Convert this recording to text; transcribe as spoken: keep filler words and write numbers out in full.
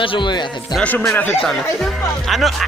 No es un meme aceptable. No es un meme aceptable. Ah, no.